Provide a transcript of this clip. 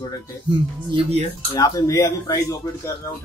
Product है। ये भी है। तो यहाँ पे मैं अभी प्राइस ऑपरेट कर रहा हूँ।